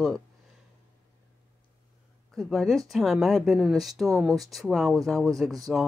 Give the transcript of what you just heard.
Look, because by this time I had been in the store almost 2 hours. I was exhausted.